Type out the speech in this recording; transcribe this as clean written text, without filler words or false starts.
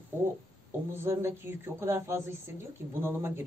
O omuzlarındaki yükü o kadar fazla hissediyor ki bunalıma giriyor.